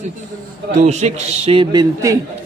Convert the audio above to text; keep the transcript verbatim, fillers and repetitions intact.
Two six seventy.